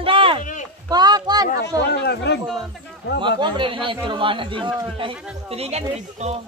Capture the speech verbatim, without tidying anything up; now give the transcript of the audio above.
Da. Kuha, kuhan ako. Mga kuha rin na ito romana din. Tilingan dito.